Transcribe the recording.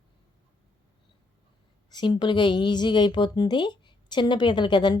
సింపుల్గా ఈజీగా అయిపోతుంది. చిన్న పీతలు కదండి.